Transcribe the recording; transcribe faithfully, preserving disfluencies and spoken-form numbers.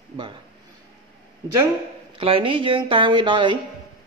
បាទអញ្ចឹងកន្លែងនេះយើងតាំងវាដោយអី?